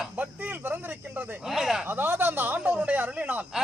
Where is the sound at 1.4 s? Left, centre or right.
Centre.